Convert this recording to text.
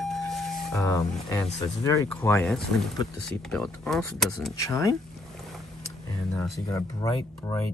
And so it's very quiet. So let me put the seatbelt on so it doesn't chime. And so you got a bright, bright